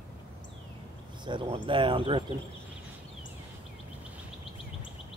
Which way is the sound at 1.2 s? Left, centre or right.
Right.